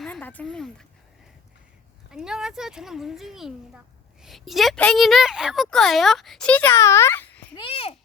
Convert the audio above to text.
나중에 온다. 안녕하세요. 저는 문중이입니다. 이제 팽이를 해볼 거예요. 시작! 네.